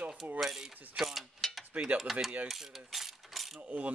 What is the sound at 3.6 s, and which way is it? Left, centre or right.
Speech, right.